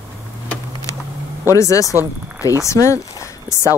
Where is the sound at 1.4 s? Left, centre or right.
Left.